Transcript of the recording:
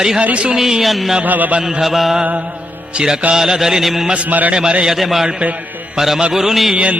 ಪರಿಹರಿಸು ನೀ ಅನ್ನ ಭವ ಬಂಧವ. ಚಿರಕಾಲದಲ್ಲಿ ನಿಮ್ಮ ಸ್ಮರಣೆ ಮರೆಯದೆ ಮಾಳ್ಪೆ ಪರಮಗುರು ನೀ.